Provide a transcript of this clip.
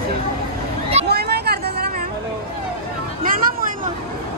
मोए मोए कर दो जरा मैम। मैम मोए मोए।